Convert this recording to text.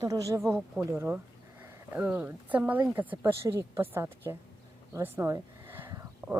Рожевого кольору. Це маленька, це перший рік посадки весною.